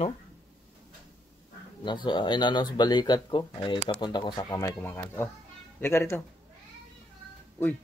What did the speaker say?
No? Nasa, ay, nano sa balikat ko. Ay, papunta ko sa kamay ko, mga kans. Oh, lika rito. Uy.